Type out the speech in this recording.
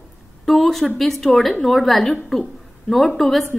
2 should be stored in node value 2. Node 2 is